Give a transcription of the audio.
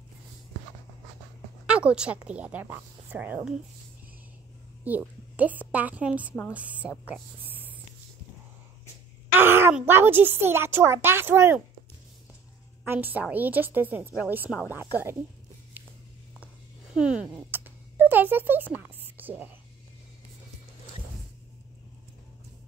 I'll go check the other bathroom. Ew, this bathroom smells so gross. Why would you say that to our bathroom? I'm sorry, it just doesn't really smell that good. Oh, there's a face mask here.